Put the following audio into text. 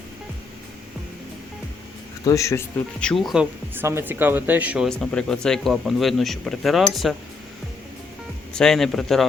Хтось щось тут чухав. Саме цікаве те, що ось, наприклад, цей клапан видно, що притирався, цей не притирався.